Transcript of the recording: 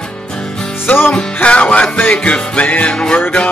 Somehow I think if man were gone.